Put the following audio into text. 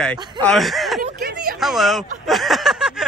Okay. Hello.